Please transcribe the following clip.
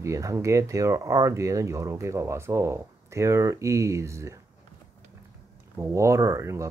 뒤에는 한 개, there are 뒤에는 여러 개가 와서 there is 뭐 water 이런 거.